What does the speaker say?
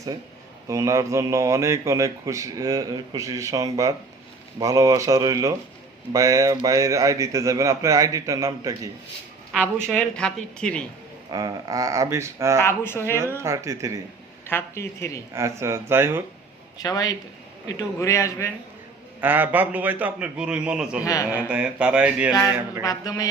তো ওনার জন্য অনেক অনেক খুশি খুশির সংবাদ, ভালোবাসা রইল। বাইরের আইডিতে যাবেন। আপনার আইডিটার নামটা কি? আবু সোহেল 33। আবিশ। আবু সোহেল। 33। 33। আচ্ছা, যাই হোক। সবাই একটু ঘুরে আসবেন। বাবলু ভাই তো আপনার গুরুই মনে চলে। হ্যাঁ। তার আইডিয়া নিয়ে তার মাধ্যমে।